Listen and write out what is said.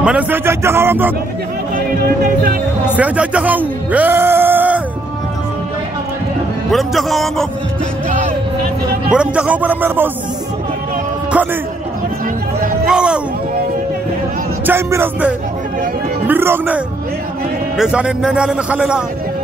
Ma ne Cheikh Diagne Jaxaw a ngoog, Cheikh Diagne Jaxaw, borom Jaxaw a ngoog, borom Jaxaw, borom Mermoz koni waaw waaw cay mbiras ne mbir roog ne ndeysaan nee naa leen xale la.